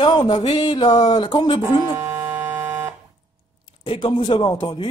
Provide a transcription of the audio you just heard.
On avait la corne de brume. Et comme vous avez entendu,